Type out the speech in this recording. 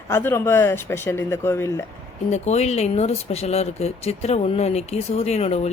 அது ரொம்ப ஸ்பெஷல் இந்த கோவிலில். இந்த கோயிலில் இன்னொரு ஸ்பெஷலாக இருக்குது. சித்திரை 1 அன்னைக்கு சூரியனோட ஒளி.